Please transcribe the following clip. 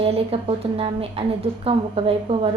చేయలేకపోతున్నామే అనే దుఃఖం ఒకవైపు.